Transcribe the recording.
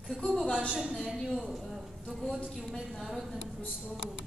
Kako po vašem mnenju dogodki v mednarodnem prostoru?